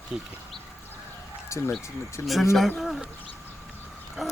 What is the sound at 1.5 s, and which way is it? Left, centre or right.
Speech, left.